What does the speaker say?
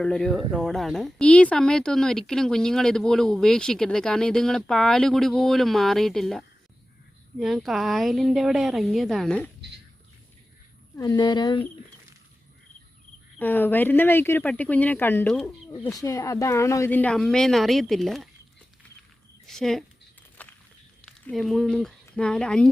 ഉള്ളൊരു റോഡാണ്. ഈ സമയത്തൊന്നും ഒരിക്കലും കുഞ്ഞുങ്ങൾ ഇതുപോലെ ഉപേക്ഷിക്കരുത്. കാരണം ഇതുങ്ങൾ പാലുകുടി പോലും മാറിയിട്ടില്ല. ഞാൻ കായലിന്റെ അവിടെ ഇറങ്ങിയതാണ്. അന്നേരം വരുന്ന വഴിക്കൊരു പട്ടിക്കുഞ്ഞിനെ കണ്ടു. പക്ഷേ അതാണോ ഇതിന്റെ അമ്മയെന്ന് അറിയത്തില്ല. പക്ഷേ 3, 4, 5.